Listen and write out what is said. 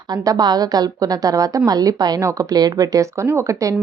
అంతా బాగా కలుపుకున్న తర్వాత మళ్ళీ పైన ఒక ప్లేట్ పెట్టేసుకొని ఒక 10